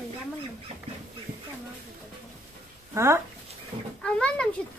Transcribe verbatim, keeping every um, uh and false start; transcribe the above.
হ্যাঁ, আমার নাম।